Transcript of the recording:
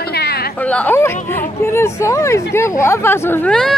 Hola. Uy, ¿quiénes sois? ¡Qué guapas os veo!